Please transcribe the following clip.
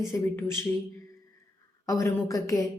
ಬಿಟ್ಟು ಶ್ರೀ ಅವರ ಮುಖಕ್ಕೆ.